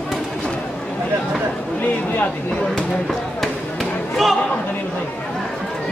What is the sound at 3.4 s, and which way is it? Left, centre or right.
Basketball bounce, centre.